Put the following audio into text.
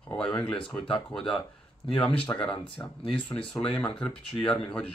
u Engleskoj, tako da nije vam ništa garancija. Nisu ni Sulejman Krpić i Armin Hodžić.